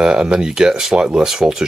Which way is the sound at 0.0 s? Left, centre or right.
Centre.